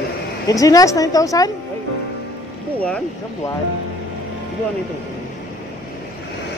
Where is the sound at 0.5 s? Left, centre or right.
Centre.